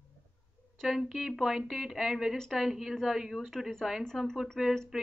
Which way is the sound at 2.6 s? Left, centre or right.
Centre.